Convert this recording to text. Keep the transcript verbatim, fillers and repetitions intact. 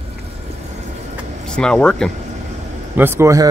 It's not working. Let's go ahead.